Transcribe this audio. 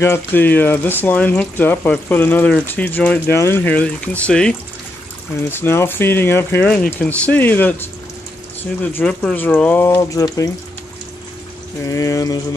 Got the this line hooked up. I've put another T-joint down in here that you can see, and it's now feeding up here, and you can see that, see the drippers are all dripping, and there's